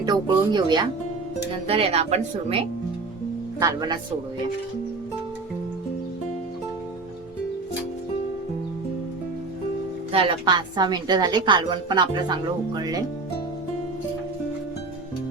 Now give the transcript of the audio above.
उकळून घेऊया. नंतर आहे ना आपण सुरमई कालवणात सोडूया. झालं, 5-6 मिनिटं झाले, कालवण पण आपलं चांगलं उकळलंय.